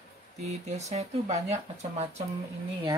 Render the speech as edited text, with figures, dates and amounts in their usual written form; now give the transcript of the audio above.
Di desa itu banyak macam-macam ini ya.